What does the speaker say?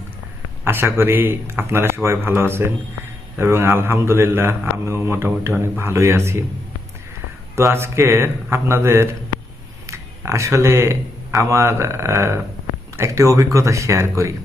আশা করি আপনারা সবাই ভালো আছেন এবং আলহামদুলিল্লাহ আমিও মোটামুটি অনেক ভালোই আছি। তো আজকে আপনাদের আসলে আমার একটি অভিজ্ঞতা শেয়ার করি।